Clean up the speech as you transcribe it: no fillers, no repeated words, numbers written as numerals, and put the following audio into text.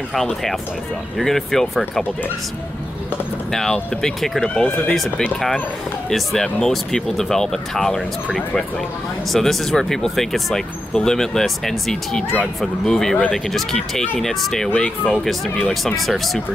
Problem with half-life though. You're gonna feel it for a couple days. Now, the big kicker to both of these, a big con, is that most people develop a tolerance pretty quickly. So this is where people think it's like the limitless NZT drug from the movie where they can just keep taking it, stay awake, focused, and be like some sort of super